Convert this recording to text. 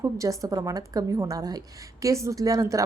खूप जास्त प्रमाणात कमी होणार आहे. केस धुतल्यानंतर.